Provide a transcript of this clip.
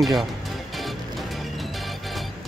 Gars.